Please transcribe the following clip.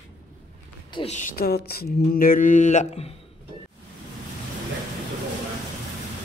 Het is dat 0.